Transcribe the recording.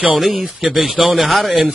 نشانه است که وجدان هر.